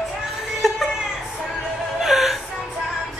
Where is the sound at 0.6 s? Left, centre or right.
Centre.